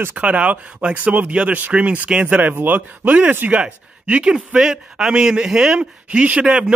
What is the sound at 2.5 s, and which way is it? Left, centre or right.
Speech, right.